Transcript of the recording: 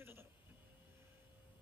ただろ。